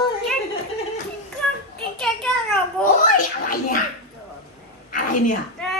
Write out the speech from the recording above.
โอ้ยอะไรเนี่ย อะไรเนี่ย